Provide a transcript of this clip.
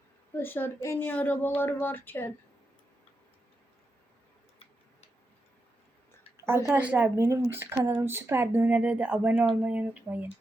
Arkadaşlar, en iyi arabalar varken. Arkadaşlar, benim kanalım Süper Döner'e de abone olmayı unutmayın.